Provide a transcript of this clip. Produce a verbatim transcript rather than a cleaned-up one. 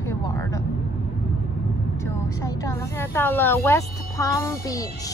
可以玩的。就下一站了。现在到了 West Palm Beach。